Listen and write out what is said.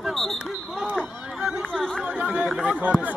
I think you're going to be recording.